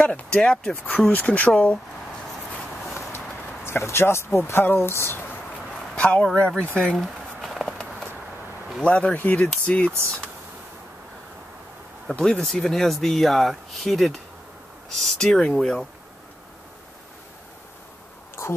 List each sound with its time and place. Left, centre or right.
0.0 s speech: centre
0.8 s speech: left
3.6 s speech: left
5.9 s speech: centre
7.0 s a sound: centre
7.6 s a sound: centre
8.8 s speech: centre
12.2 s speech: centre